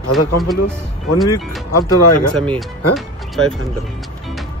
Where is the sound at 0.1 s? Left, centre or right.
Centre.